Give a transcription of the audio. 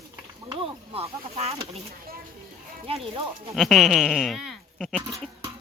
มึงดูหมอก็กระซ้ำอันนี้ แนวนี้โลด